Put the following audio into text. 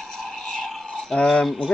We're